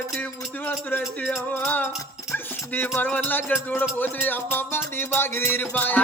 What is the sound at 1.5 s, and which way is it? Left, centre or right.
Music, left.